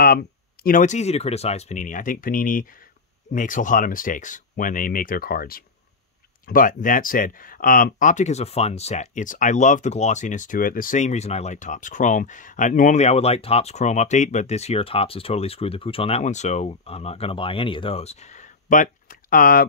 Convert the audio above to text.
You know, it's easy to criticize Panini. I think Panini makes a lot of mistakes when they make their cards. But that said, Optic is a fun set. I love the glossiness to it. The same reason I like Topps Chrome. Normally I would like Topps Chrome Update, but this year Topps has totally screwed the pooch on that one, so I'm not going to buy any of those. But